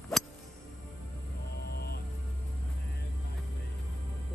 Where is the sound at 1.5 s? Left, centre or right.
Left.